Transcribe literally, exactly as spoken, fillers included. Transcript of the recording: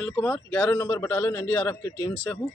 Kumar, ग्यारह number battalion N D R F की team से हूँ।